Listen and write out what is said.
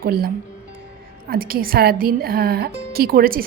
করলাম। আজকে সারাদিন কী করেছি।